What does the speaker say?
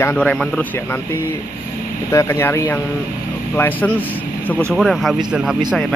Jangan Doraemon terus ya. Nanti kita akan nyari yang license, syukur-syukur yang habis dan habisah ya.